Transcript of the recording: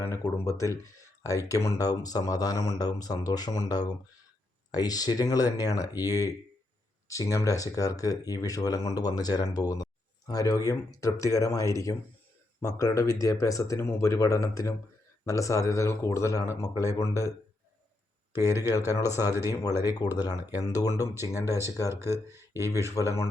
തന്നെ കുടുംബത്തിൽ ഐക്യമുണ്ടാകും, സമാധാനമുണ്ടാകും, സന്തോഷമുണ്ടാകും. ഐശ്വര്യങ്ങൾ തന്നെയാണ് ഈ ചിങ്ങം രാശിക്കാർക്ക് ഈ വിഷുഫലം കൊണ്ട് വന്നു ചേരാൻ പോകുന്നത്. ആരോഗ്യം തൃപ്തികരമായിരിക്കും. മക്കളുടെ വിദ്യാഭ്യാസത്തിനും ഉപരിപഠനത്തിനും നല്ല സാധ്യതകൾ കൂടുതലാണ്. മക്കളെ കൊണ്ട് പേര് കേൾക്കാനുള്ള സാധ്യതയും വളരെ കൂടുതലാണ്. എന്തുകൊണ്ടും ചിങ്ങം രാശിക്കാർക്ക് ഈ വിഷുഫലം കൊണ്ട്.